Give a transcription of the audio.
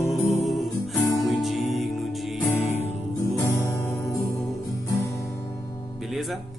Muito digno de louvor. Beleza?